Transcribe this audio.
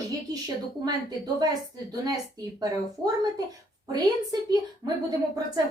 Які ще документи довести, донести і переоформити. В принципі, ми будемо про це.